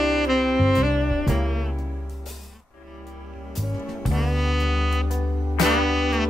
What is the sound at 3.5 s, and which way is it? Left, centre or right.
Saxophone, centre.